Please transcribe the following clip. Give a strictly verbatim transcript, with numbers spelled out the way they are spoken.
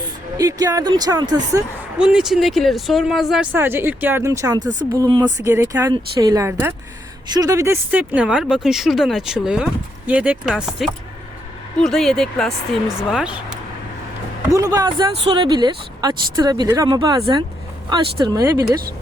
İlk yardım çantası. Bunun içindekileri sormazlar. Sadece ilk yardım çantası bulunması gereken şeylerden. Şurada bir de stepne var. Bakın şuradan açılıyor. Yedek lastik. Burada yedek lastiğimiz var. Bunu bazen sorabilir, açtırabilir ama bazen açtırmayabilir.